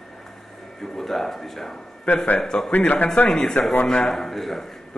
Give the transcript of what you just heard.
Più quotato, diciamo. Perfetto, quindi la canzone inizia con Esatto.